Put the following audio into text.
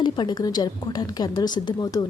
పండుగను జరుపుకోవడానికి అందరూ సిద్ధమవుతూ.